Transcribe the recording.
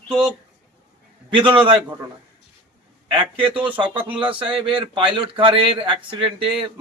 তো বেদনাদায়ক ঘটনা। একে তো শওকত মোল্লা সাহেবের পাইলট কারের অ্যাক্সিডেন্টে।